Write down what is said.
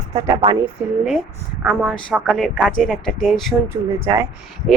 নাস্তাটা বানিয়ে ফেললে আমার সকালের কাজের একটা টেনশন চলে যায়।